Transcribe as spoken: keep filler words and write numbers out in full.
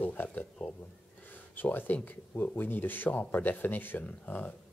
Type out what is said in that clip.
Have that problem. So I think we need a sharper definition. Uh,